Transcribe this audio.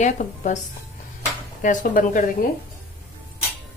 तो बस गैस को बंद कर देंगे।